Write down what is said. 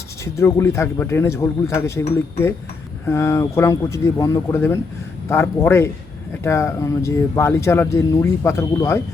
ছিদ্রগুলি থাকে বা ড্রেনেজ হোলগুলি থাকে সেগুলিকে খোলামকুচি দিয়ে বন্ধ করে দেবেন। তারপরে একটা যে বালি চালার যে নুড়ি পাথরগুলো হয়।